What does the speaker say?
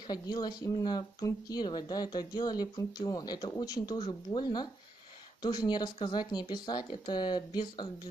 Приходилось именно пунктировать, да, это делали пунктион. Это очень тоже больно, тоже не рассказать, не описать, это без